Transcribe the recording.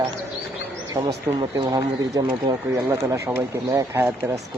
সমস্ত উম্মতে মুহাম্মদের জন্য দোয়া করি, আল্লাহ তাআলা সবাইকে নেক হায়াত দারাজ।